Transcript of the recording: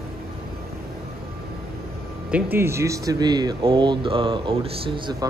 I think these used to be old Otises, if I'm